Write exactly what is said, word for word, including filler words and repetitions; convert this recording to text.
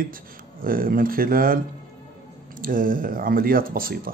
من خلال عمليات بسيطة.